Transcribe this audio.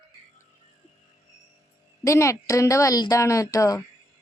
ഇത് നെട്ടറിന്റെ വലുതാണ് കേട്ടോ.